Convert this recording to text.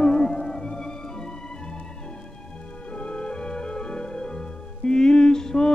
Il